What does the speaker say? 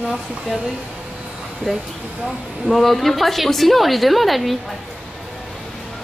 Non, Super U. D'accord. Bon, on va au plus proche. Ou sinon, on lui demande à lui.